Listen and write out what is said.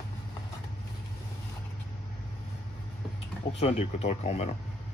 Och så en duk att torka om med då.